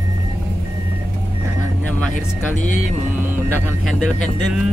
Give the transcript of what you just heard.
Tangannya mahir sekali menggunakan handle-handle.